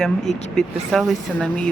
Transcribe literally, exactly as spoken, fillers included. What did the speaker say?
Які підписалися на мій.